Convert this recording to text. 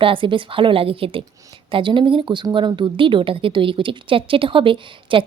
আসে, বেশ ভালো লাগে খেতে। তার জন্য আমি এখানে কুসুম গরম দুধ দিয়ে ডোটাকে তৈরি করছি। একটু চ্যাটচ্যাটে হবে।